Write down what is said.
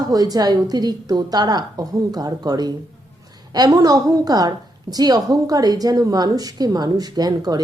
হয়ে যায় অতিরিক্ত, তারা অহংকার করে। এমন অহংকার যে অহংকারে যেন মানুষকে মানুষ জ্ঞান করে।